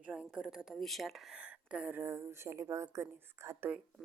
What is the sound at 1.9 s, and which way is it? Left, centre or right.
Speech, right.